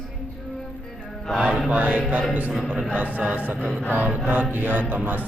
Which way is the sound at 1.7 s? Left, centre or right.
Right.